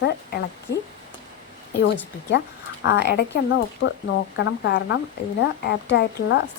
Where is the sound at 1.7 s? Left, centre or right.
Left.